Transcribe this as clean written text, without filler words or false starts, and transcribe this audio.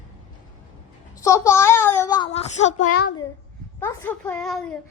Sopayı alıyor, bak bak, sopayı alıyor. Bak, sopayı alıyor.